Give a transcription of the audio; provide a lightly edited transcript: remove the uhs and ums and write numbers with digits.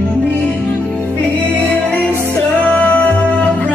Me feeling so.